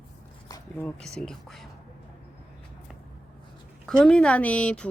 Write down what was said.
이렇게 생겼고요. 금이난이 두